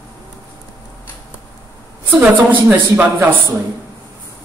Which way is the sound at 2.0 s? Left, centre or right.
Right.